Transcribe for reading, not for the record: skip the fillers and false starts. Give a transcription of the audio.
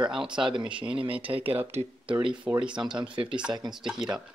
Outside the machine, it may take it up to 30, 40, sometimes 50 seconds to heat up.